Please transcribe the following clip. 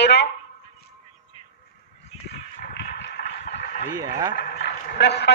0 Iya. Plus 5.